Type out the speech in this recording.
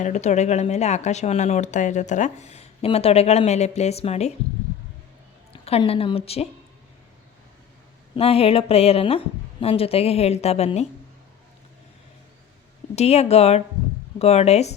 ಎರಡು ತೊಡೆಗಳ ಮೇಲೆ ಆಕಾಶವನ್ನು ನೋಡ್ತಾ ಇರೋ ಥರ ನಿಮ್ಮ ತೊಡೆಗಳ ಮೇಲೆ ಪ್ಲೇಸ್ ಮಾಡಿ, ಕಣ್ಣನ್ನು ಮುಚ್ಚಿ ನಾ ಹೇಳೋ ಪ್ರೇಯರನ್ನು ನನ್ನ ಜೊತೆಗೆ ಹೇಳ್ತಾ ಬನ್ನಿ. Dear God, Goddess.